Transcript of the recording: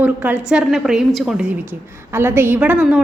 ഒരു കൾച്ചറിനെ പ്രേമിച്ചു കൊണ്ട് ജീവിക്കുക. അല്ലാതെ ഇവിടെ നിന്ന്.